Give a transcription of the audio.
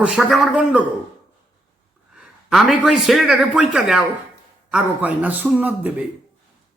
ওর সাথে আমার গন্ডগোল। আমি কই ছেলেটারে পৈতা দাও, আর ও কয় না সুন্নত দেবে।